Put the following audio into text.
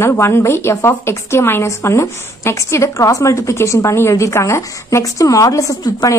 1 by f of xk minus 1. Next இதை cross multiplication பண்ணி எழுதிருக்காங்க. Next modulus split பண்ணி.